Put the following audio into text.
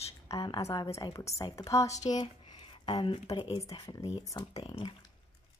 As I was able to save the past year, but it is definitely something.